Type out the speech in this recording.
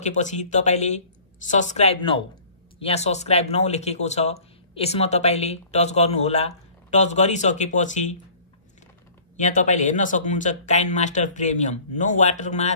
पछि तपाईले subscribe now, यहाँ सब्स्क्राइब now लेखेको छ, यसमा तपाईले टच गर्नुहोला। टच गरिसकेपछि यहाँ तपाईले हेर्न सक्नुहुन्छ KineMaster premium no watermark.